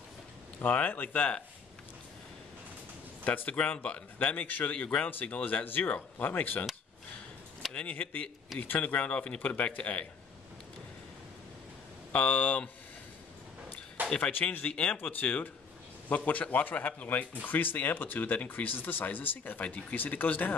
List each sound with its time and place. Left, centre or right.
0.6 s speech: left
3.4 s speech: left
7.9 s a man's voice: left
12.1 s speech: left
14.1 s speech: left
15.0 s speech: left